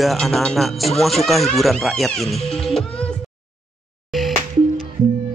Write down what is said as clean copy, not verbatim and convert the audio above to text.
Anak-anak, semua suka hiburan rakyat ini.